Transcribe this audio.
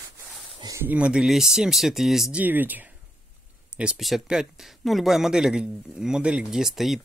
И модели S70, и S9, S55. Ну, любая модель, где стоит.